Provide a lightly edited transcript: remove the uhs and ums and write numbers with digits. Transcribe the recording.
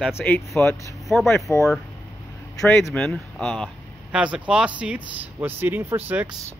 That's 8 foot, 4x4 Tradesman. Has the cloth seats with seating for six.